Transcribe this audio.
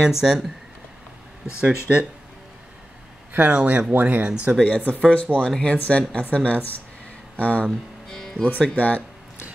Handcent. Just searched it. Kind of only have one hand, so but yeah, it's the first one, Handcent SMS. It looks like that.